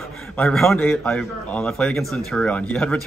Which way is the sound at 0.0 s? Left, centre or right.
Centre.